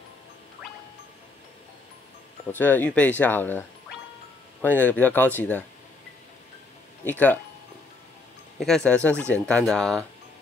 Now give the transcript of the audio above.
我觉得预备一下好了，换一个比较高级的，一个，一开始还算是简单的啊。